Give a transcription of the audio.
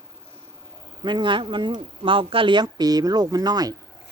มันไงมันเมาก็เลี้ยงปีมันลูกมันน้อย